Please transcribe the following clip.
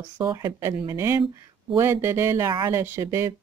صاحب المنام، ودلالة على شباب.